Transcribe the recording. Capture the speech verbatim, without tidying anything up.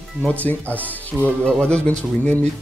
Nothing as, so we're just going to rename it.